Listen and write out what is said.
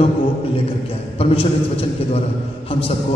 को लेकर के आए। परमेश्वर इस वचन के द्वारा हम सबको।